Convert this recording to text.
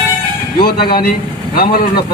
యువత కానీ గ్రామాల్లో ఉన్న.